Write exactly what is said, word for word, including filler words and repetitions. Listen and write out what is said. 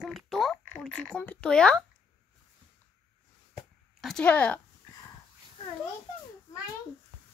컴퓨터? 우리 집 컴퓨터야? 아, 채아야. 아니.